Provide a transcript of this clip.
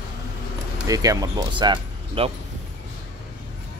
Đi kèm một bộ sạc đốc.